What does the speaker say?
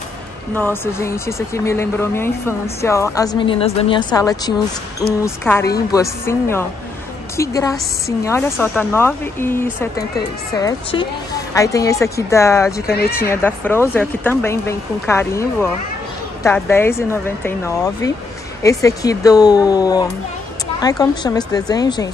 Nossa, gente, isso aqui me lembrou minha infância, ó. As meninas da minha sala tinham uns carimbos assim, ó. Que gracinha. Olha só, tá 9,77. Aí tem esse aqui de canetinha da Frozen, que também vem com carimbo, ó. Tá 10,99. Esse aqui do... Ai, como que chama esse desenho, gente?